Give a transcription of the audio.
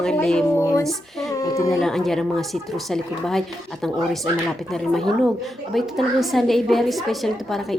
Lemons. Buti na lang andyan ang mga citrus sa likod bahay at ang orange ay malapit na rin mahinog. Aba, ito talagang Sunday ay very special ito para kay